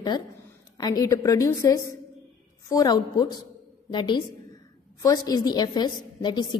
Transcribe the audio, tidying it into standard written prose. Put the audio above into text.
And it produces four outputs, that is, first is the FS, that is.